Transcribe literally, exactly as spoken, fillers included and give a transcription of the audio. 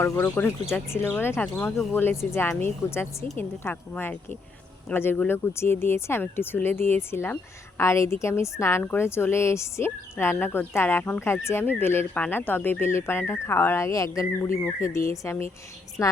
বড় বড় করে কুচাচ্ছিল বলে ঠাকুমাকে বলেছি যে আমি কুচাচ্ছি, কিন্তু ঠাকুমা আর কি গাজরগুলো কুচিয়ে দিয়েছে, আমি একটু ছুলে দিয়েছিলাম। আর এদিকে আমি স্নান করে চলে এসেছি রান্না করতে। আর এখন খাচ্ছি আমি বেলের পানা। তবে বেলের পানাটা খাওয়ার আগে একগাল মুড়ি মুখে দিয়েছি আমি স্নান।